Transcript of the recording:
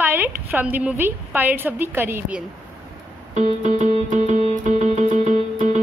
Pirate from the movie Pirates of the Caribbean.